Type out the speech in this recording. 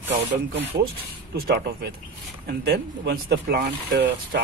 Cowdung compost to start off with, and then once the plant